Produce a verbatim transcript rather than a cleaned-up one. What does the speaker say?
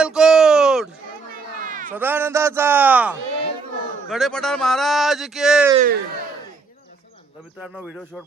Coat सदानंदाचा Kadepathar Maharaj के. तर मित्रांनो, video short.